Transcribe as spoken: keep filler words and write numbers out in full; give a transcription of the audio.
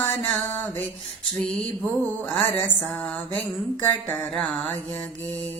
ಶ್ರೀ ಭೂ ಅರಸ ವೆಂಕಟರಾಯಗೆ.